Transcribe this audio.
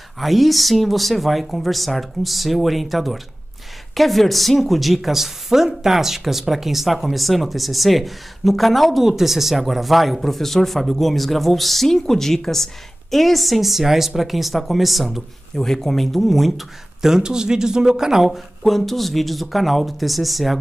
Aí sim você vai conversar com seu orientador. Quer ver 5 dicas fantásticas para quem está começando o TCC? No canal do TCC Agora Vai, o professor Fábio Gomes gravou 5 dicas essenciais para quem está começando. Eu recomendo muito tanto os vídeos do meu canal quanto os vídeos do canal do TCC.